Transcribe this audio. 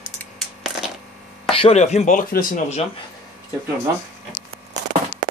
Şöyle yapayım. Balık filesini alacağım. Tekrardan.